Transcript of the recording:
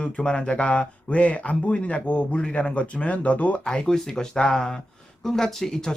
교만한 자가 왜 안 보이느냐고 물으리라는 것쯤은 너도 알고 있을 것이다. 꿈같이 잊혀.